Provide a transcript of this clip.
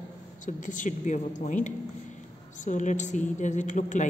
So this should be our point. So let's see, does it look like.